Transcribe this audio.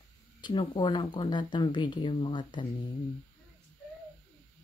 Kinukunan ko lahat ng video yung mga tanim.